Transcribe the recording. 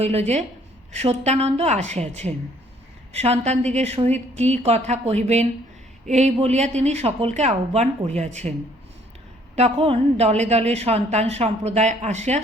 হইল যে সত্যানন্দ আসিয়াছেন, সন্তানদিগের সহিত কি কথা কহিবেন এই বলিয়া তিনি সকলকে আহ্বান করিয়াছেন। তখন দলে দলে সন্তান সম্প্রদায় আসিয়া